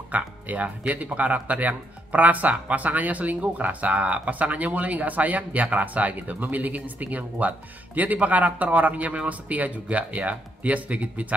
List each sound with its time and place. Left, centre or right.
0.1 s speech: right